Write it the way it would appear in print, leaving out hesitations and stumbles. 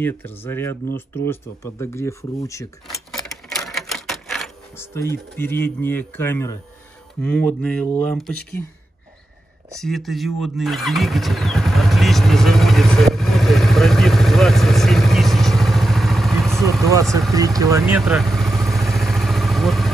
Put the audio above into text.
Метр, зарядное устройство, подогрев ручек. Стоит передняя камера, модные лампочки, светодиодные двигатели. Отлично заводится, работает. Пробег 27 523 километра. Вот.